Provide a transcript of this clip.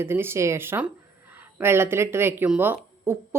ഇതിന് ശേഷം വെള്ളത്തിലിട്ട് വെക്കുമ്പോൾ ഉപ്പ്.